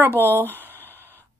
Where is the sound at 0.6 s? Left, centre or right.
Left.